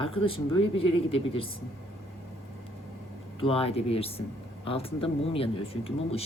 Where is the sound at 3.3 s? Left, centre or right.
Centre.